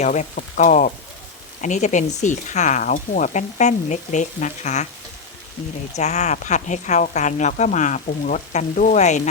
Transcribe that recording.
ยวแบบกรอบๆ อันนี้จะเป็นสีขาวหัวแป้นๆเล็กๆนะคะ นี่เลยจ้าผัดให้เข้ากันเราก็มาปรุงรสกันด้วย